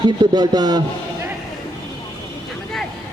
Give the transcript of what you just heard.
কিন্তু বলটা।